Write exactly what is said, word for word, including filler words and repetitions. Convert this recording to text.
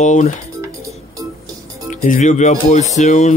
His video will be uploaded soon.